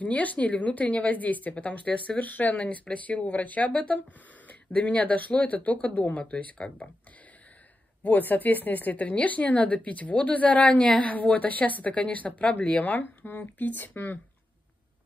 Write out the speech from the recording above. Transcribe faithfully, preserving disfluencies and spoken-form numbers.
Внешнее или внутреннее воздействие, потому что я совершенно не спросила у врача об этом. До меня дошло это только дома, то есть как бы. Вот, соответственно, если это внешнее, надо пить воду заранее. Вот, а сейчас это, конечно, проблема пить.